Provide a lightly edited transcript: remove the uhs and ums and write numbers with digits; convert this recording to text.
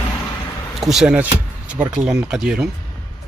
كوسانات تبارك الله النقا ديالهم.